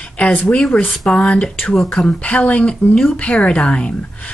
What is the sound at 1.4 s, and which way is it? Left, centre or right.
Speech, centre.